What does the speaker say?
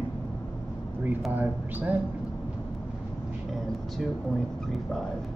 35% and 2.35.